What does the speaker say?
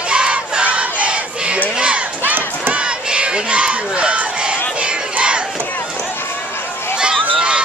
Yeah? What do you cheer at?